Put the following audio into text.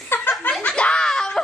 Stop!